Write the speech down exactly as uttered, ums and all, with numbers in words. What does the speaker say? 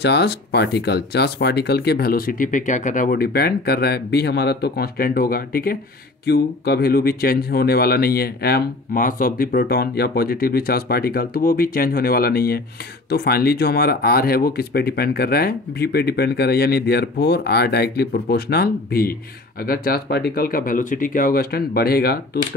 Charge particle. Charge particle के velocity पे क्या कर रहा है? वो डिपेंड कर रहा है। बी हमारा तो कांस्टेंट होगा, ठीक है। क्यू का वैल्यू भी चेंज होने वाला नहीं है। M, mass of the proton या positively charge particle, तो वो भी चेंज होने वाला नहीं है। तो फाइनली जो हमारा आर है, वो किस पे डिपेंड कर रहा है? वी पे डिपेंड कर रहा है, यानी therefore R directly proportional V। अगर चार्ज पार्टिकल का वेलोसिटी क्या होगा स्टूडेंट? बढ़ेगा, तो उसका।